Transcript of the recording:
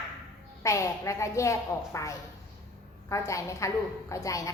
แตกแล้วก็แยกออกไป เข้าใจไหมคะลูกเข้าใจนะ